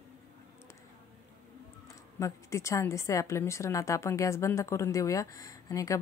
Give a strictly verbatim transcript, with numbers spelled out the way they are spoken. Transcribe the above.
मग किती छान दिसतंय आपलं मिश्रण. आता आपण गॅस बंद करून देऊया आणि एका.